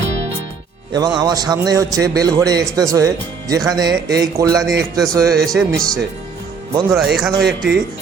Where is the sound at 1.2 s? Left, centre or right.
Centre.